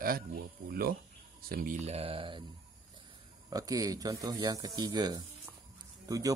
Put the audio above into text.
29. Okey, contoh yang ketiga. 7.